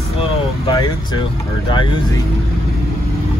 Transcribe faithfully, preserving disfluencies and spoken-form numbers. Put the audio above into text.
Little Daihatsu or Daiuzi.